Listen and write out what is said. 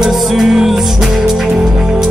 Es ist schon.